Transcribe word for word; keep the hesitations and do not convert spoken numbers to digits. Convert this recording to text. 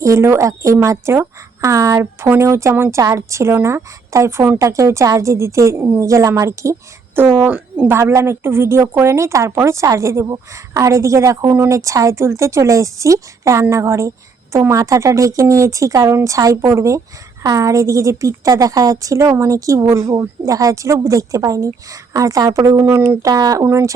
এলো এক এইমাত্র। আর ফোনেও তেমন চার্জ ছিল না, তাই ফোনটাকেও চার্জে দিতে গেলাম আর কি। তো ভাবলাম একটু ভিডিও করে নিই, তারপরে চার্জে দেবো। আর এদিকে দেখো উনুনের ছাই তুলতে চলে এসেছি রান্নাঘরে। তো মাথাটা ঢেকে নিয়েছি কারণ ছাই পড়বে। আর এদিকে যে পিঠটা দেখা যাচ্ছিলো, মানে কি বলবো, দেখা যাচ্ছিলো, দেখতে পাইনি। আর তারপরে উনুনটা উনুন।